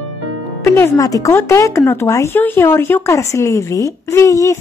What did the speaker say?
Πνευματικό τέκνο του Αγίου Γεωργίου Καρσλίδη, διηγήθηκε.